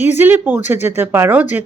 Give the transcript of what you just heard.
Easily পৌঁছে যেতে পারো যে।